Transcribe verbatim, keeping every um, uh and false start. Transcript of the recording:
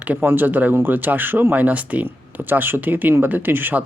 পঞ্চাশ দ্বারা গুণ করে চারশো মাইনাস তিন, তো চারশো থেকে তিন বাদে তিনশো সাত।